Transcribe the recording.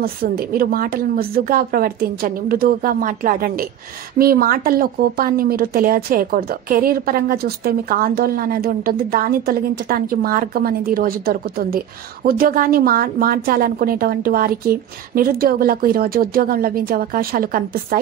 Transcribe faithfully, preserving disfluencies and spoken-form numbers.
వస్తుంది. మీరు మాటలను మృదువుగా ప్రవర్తించండి, మృదువుగా మాట్లాడండి. మీ మాటల్లో కోపాన్ని మీరు తెలియచేయకూడదు. కెరీర్ పరంగా చూస్తే మీకు ఆందోళన అనేది ఉంటుంది. దాన్ని తొలగించడానికి మార్గం అనేది ఈ రోజు దొరుకుతుంది. ఉద్యోగాన్ని మా మార్చాలనుకునేటువంటి వారికి, నిరుద్యోగులకు ఈరోజు ఉద్యోగం లభించే అవకాశాలు కనిపిస్తాయి.